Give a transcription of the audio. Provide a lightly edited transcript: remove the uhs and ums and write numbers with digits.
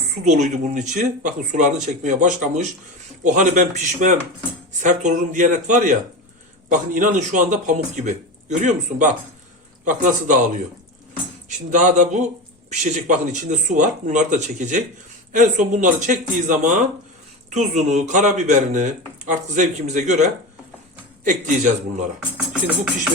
Su doluydu bunun içi. Bakın sularını çekmeye başlamış. O hani ben pişmem, sert olurum diyen et var ya. Bakın inanın şu anda pamuk gibi. Görüyor musun? Bak. Bak nasıl dağılıyor. Şimdi daha da bu pişecek. Bakın içinde su var. Bunları da çekecek. En son bunları çektiği zaman tuzunu, karabiberini artık zevkimize göre ekleyeceğiz bunlara. Şimdi bu pişme.